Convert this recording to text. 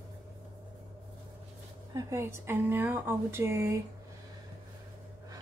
Perfect. And now I will do